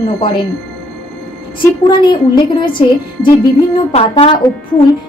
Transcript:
করেন। শিবপুরাণে উল্লেখ রয়েছে যে বিভিন্ন পাতা ও ফুল।